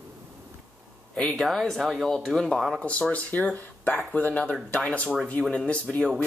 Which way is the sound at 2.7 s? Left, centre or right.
Centre.